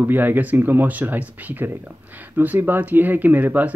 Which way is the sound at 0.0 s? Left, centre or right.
Right.